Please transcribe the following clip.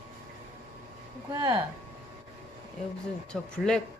콩코야, 이거 무슨 저 블랙.